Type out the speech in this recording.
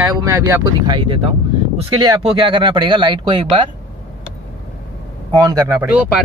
है वो मैं अभी आपको दिखाई देता हूँ। उसके लिए आपको क्या करना पड़ेगा, लाइट को एक बार ऑन करना पड़ेगा। तो।